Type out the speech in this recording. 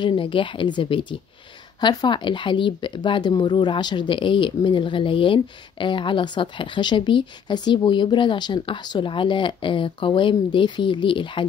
نجاح الزبادي. هرفع الحليب بعد مرور 10 دقايق من الغليان على سطح خشبي، هسيبه يبرد عشان أحصل على قوام دافي للحليب.